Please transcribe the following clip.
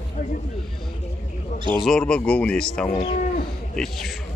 Бозор ба гов нест, тамом. Ҳеҷ.